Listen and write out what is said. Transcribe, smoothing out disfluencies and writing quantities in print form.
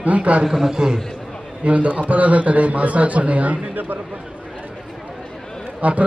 ಈ ಕಾರ್ಯಕ್ರಮಕ್ಕೆ ಈ ಒಂದು ಅಪರಾಧ ತಡೆ ಮಾಸಾಚರಣೆಯ ಅಪರಾಧ.